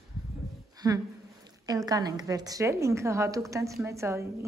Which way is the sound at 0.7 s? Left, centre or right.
Centre.